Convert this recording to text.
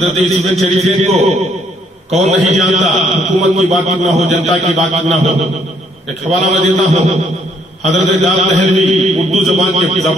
हज़रत यूसुफ शरीफैन को कौन नहीं जानता, हुकूमत की बात क्यों ना हो, जनता की बात क्यों ना हो। एक हवाला मैं देता हूँ, हज़रत दाद दहलवी उर्दू ज़बान के।